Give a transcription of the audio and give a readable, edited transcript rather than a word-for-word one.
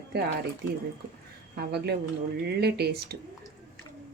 ಆ ರೀತಿ ಇರಬೇಕು. ಆವಾಗಲೇ ಒಂದು ಒಳ್ಳೆ ಟೇಸ್ಟು.